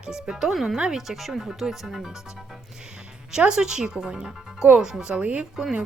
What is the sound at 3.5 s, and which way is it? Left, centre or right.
Speech, centre.